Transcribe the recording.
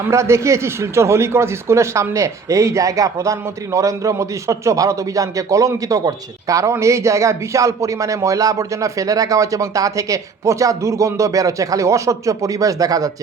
আমরা দেখিয়েছি শিলচর হলিক্রস স্কুলের সামনে এই জায়গা প্রধানমন্ত্রী নরেন্দ্র মোদী স্বচ্ছ ভারত অভিযানকে কলঙ্কিত করছে, কারণ এই জায়গায় বিশাল পরিমাণে ময়লা আবর্জনা ফেলে রাখা হয়েছে এবং তা থেকে পচা দুর্গন্ধ বেরোচ্ছে, খালি অস্বচ্ছ পরিবেশ দেখা যাচ্ছে।